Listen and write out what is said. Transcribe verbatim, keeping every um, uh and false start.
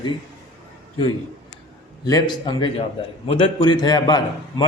જોઈએ. લેપ્સ અંગે જવાબદારી. મુદત પૂરી થયા બાદ.